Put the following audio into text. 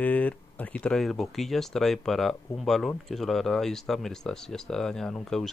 Aquí trae boquillas, trae para un balón, que eso la verdad ahí está, mire, ya está dañada, nunca he usado.